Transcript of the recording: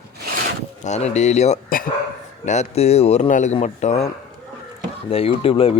நானும் டெய்லியும் நேற்று ஒரு நாளுக்கு மட்டும் இந்த யூடியூப்பில்.